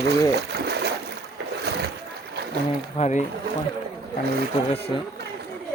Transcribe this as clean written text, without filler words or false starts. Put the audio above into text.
এদিকে অনেক ভারী পানির ভিতরে আছে।